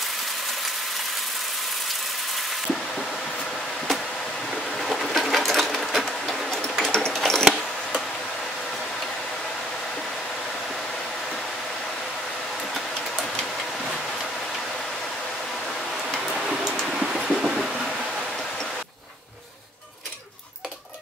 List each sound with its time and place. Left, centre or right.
4.7 s sewing machine: centre
16.1 s tick-tock: centre
16.8 s a sound: centre